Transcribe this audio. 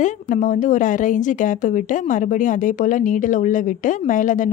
நம்ம வந்து ஒரு அரை இன்ச்சு கேப்பு விட்டு மறுபடியும் அதே போல் நீடில் உள்ளே விட்டு மேலே அந்த